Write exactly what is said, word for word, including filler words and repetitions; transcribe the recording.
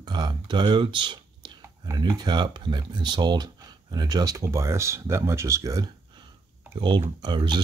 uh, diodes and a new cap, and they've installed an adjustable bias. That much is good. The old uh, resistor.